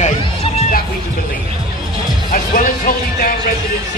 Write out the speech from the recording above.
That we can believe. As well as holding down residency.